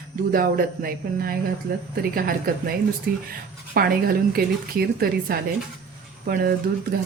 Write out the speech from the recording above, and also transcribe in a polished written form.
दूध आवडत नाही, पण नाही घातलं तरी काय हरकत नाही. नुसती पाणी घालून केलीत खीर तरी चालेल, पण दूध.